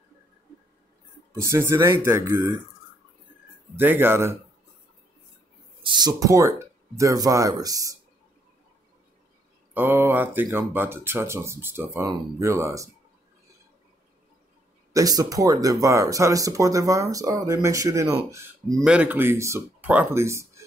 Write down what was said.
But since it ain't that good, they got to support their virus. Oh, I think I'm about to touch on some stuff I don't realize. They support their virus. How they support their virus? Oh, they make sure they don't medically properly.